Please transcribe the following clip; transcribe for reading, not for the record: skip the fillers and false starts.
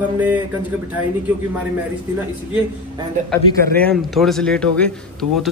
हमने कंजक बिठाई नहीं क्योंकि हमारी मैरिज थी ना, इसलिए। एंड अभी कर रहे हैं हम, थोड़े से लेट हो गए तो वो तो।